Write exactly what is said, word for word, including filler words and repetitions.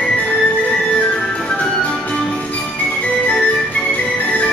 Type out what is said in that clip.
(no speech)